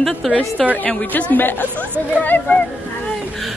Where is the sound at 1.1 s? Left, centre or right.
Left.